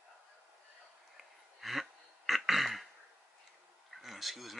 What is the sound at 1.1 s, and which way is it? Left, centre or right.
Throat clearing, centre.